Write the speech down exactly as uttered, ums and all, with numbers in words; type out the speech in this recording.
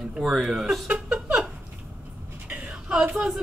And Oreos. Hot sauce.